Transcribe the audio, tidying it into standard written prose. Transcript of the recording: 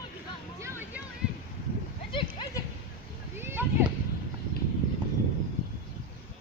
Делай, делай, Эдик! Эдик! Эдик!